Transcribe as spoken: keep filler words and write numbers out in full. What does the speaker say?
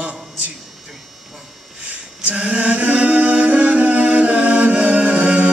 One, two, three, one.